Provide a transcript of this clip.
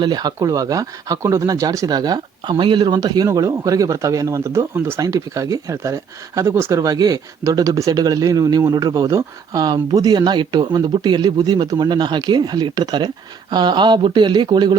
ಹಾಕೊಳ್ಳುವಾಗ, ಹಾಕ್ಕೊಂಡು ಅದನ್ನು ಜಾಡಿಸಿದಾಗ ಆ ಮೈಯಲ್ಲಿರುವಂಥ ಹೇನುಗಳು ಹೊರಗೆ ಬರ್ತವೆ ಅನ್ನುವಂಥದ್ದು ಒಂದು ಸೈಂಟಿಫಿಕ್ ಆಗಿ ಹೇಳ್ತಾರೆ. ಅದಕ್ಕೋಸ್ಕರವಾಗಿ ದೊಡ್ಡ ದೊಡ್ಡ ಸೆಡ್ಗಳಲ್ಲಿ ನೀವು ನೋಡಿರಬಹುದು, ಬೂದಿಯನ್ನು ಇಟ್ಟು ಒಂದು ಬುಟ್ಟಿಯಲ್ಲಿ ಬೂದಿ ಮತ್ತು ಮಣ್ಣನ್ನು ಹಾಕಿ ಅಲ್ಲಿ ಇಟ್ಟಿರ್ತಾರೆ. ಆ ಬುಟ್ಟಿಯಲ್ಲಿ ಕೋಳಿಗಳು.